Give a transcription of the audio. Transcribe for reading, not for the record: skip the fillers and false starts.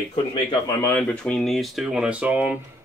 Couldn't make up my mind between these two when I saw them.